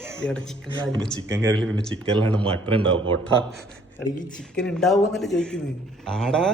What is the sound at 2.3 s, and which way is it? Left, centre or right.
Speech, centre.